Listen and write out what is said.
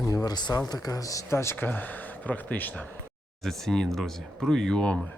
Універсал, така тачка практична. Зацініть, друзі, пройоми.